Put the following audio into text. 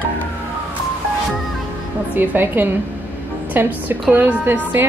Let's see if I can attempt to close this.